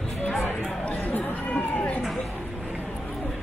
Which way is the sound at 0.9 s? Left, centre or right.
Left.